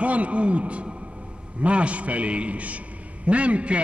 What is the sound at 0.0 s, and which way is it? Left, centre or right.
A man's voice, right.